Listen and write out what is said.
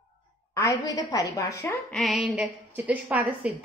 Ayurveda Paribhasha and Chatushpada Siddha.